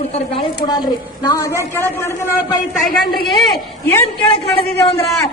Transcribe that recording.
ಕೊಡ್ತಾರ, ಬ್ಯಾಳಿ ಕೊಡಲ್ರಿ. ನಾವ್ ಅದೇ ಕೇಳಕ್ ನಡೆದಿನಪ್ಪ ಈ ತಾಯ್ಗಂಡ್ರಿಗೆ. ಏನ್ ಕೇಳಕ್ ನಡೆದಿದೇವ ಅಂದ್ರ.